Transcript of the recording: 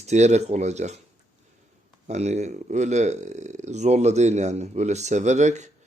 İsteyerek olacak. Hani öyle zorla değil yani. Böyle severek.